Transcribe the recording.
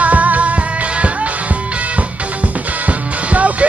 Joking.